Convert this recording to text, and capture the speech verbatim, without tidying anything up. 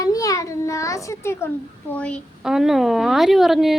പനിയായിരുന്നു, ആശുപത്രി കൊണ്ടുപോയി. ആന്നോ? ആര് പറഞ്ഞ്?